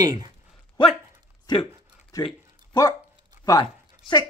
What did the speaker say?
1, 2, 3, 4, 5, 6.